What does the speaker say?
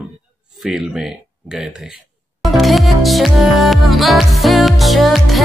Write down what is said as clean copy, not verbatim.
Field में गए थे। Picture of my future.